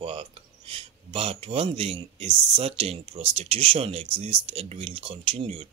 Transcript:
Work. But one thing is certain, prostitution exists and will continue.